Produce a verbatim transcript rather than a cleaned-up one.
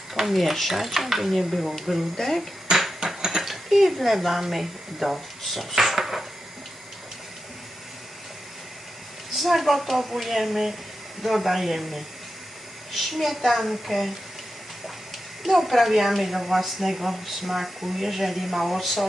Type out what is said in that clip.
Pomieszać, aby nie było grudek i wlewamy do sosu. Zagotowujemy, dodajemy śmietankę, doprawiamy do własnego smaku, jeżeli mało soli.